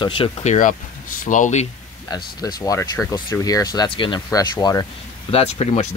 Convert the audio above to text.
So it should clear up slowly as this water trickles through here. So that's giving them fresh water. But that's pretty much